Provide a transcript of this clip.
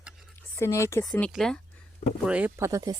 Seneye kesinlikle burayı patates.